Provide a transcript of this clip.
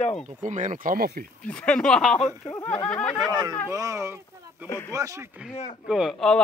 Tô comendo, calma, filho. Pisando alto. Irmão, tomou duas xicrinhas. Olha lá.